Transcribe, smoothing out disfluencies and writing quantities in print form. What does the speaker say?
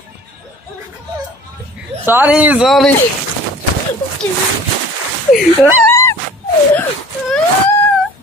Sorry, sorry.